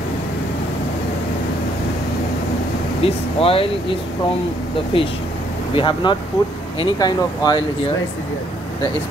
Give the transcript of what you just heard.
This oil is from the fish. We have not put any kind of oil here. Spices, yeah. The